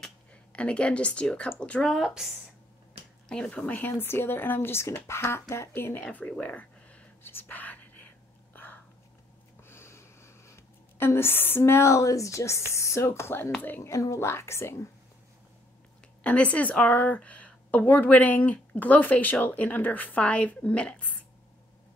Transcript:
And again, just do a couple drops. I'm going to put my hands together and I'm just going to pat that in everywhere. Just pat it in. And the smell is just so cleansing and relaxing. And this is our award-winning Glow Facial in under 5 minutes.